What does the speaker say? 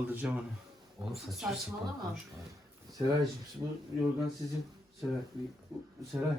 Kaldıracağım onu. Oğlum saçma sapan Saçmalama. konuşma. Seraycığım, bu yorgan sizin. Seray. Seray.